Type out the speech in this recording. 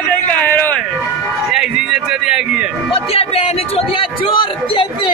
नहीं कह रहा है। ये चोदिया की है। ओतिया बहन चोदिया जोर।